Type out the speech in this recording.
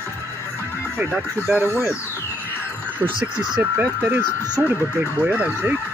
Hey, not too bad a win. For a 60-cent bet, that is sort of a big win, I think.